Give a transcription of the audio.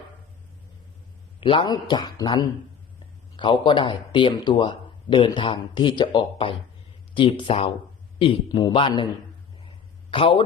หลังจากนั้น เขาก็ได้เตรียมตัวเดินทางที่จะออกไปจีบสาวอีกหมู่บ้านหนึ่ง เขา